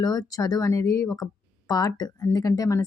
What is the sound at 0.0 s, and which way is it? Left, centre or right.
Speech, left.